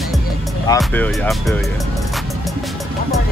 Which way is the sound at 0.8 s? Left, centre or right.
Centre.